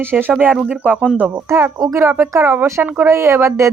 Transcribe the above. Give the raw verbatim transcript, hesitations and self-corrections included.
শেষ হবে আর উগির কখন দেবো। থাক, উগির অপেক্ষার অবসান করেই এবার।